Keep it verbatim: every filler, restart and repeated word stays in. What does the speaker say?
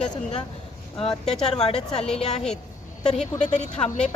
समजा अ, अत्याचार वाढत चाललेले आहेत, तर हे कुठेतरी थांबले.